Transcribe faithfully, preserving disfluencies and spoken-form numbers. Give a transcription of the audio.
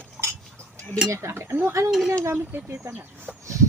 Sabi niya sa akin, ano, anong ginagamit kay tita na?